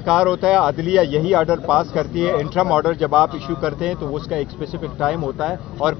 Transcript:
Car होता है, अदलिया यही ऑर्डर पास करती है। इंटरिम ऑर्डर जब आप इशू करते हैं तो उसका एक स्पेसिफिक टाइम होता है और।